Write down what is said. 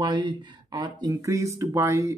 are increased by